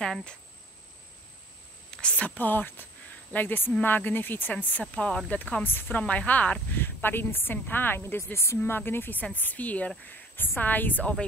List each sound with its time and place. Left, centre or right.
0.0 s speech: centre
1.9 s a woman's voice: centre
6.8 s a woman's voice: left
9.2 s a woman's voice: left